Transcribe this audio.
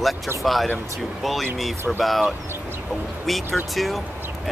Electrified him to bully me for about a week or two.